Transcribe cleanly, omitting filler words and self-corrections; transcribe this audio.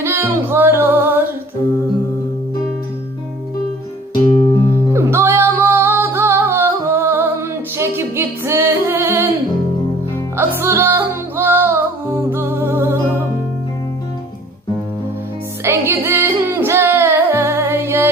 Günüm karardı. Doyamadan çekip gittin, hatıran kaldı. Sen gidince.